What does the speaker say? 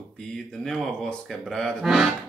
Entupida, nem uma voz quebrada.